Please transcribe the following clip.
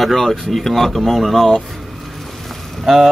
Hydraulics, you can lock them on and off.